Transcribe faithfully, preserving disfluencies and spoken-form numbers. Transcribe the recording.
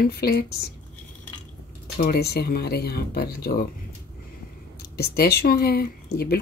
Flex, थोड़े से हमारे यहाँ पर जो पिस्ताशियो हैं, ये बिल्कुल।